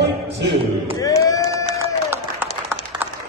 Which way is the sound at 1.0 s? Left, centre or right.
Centre.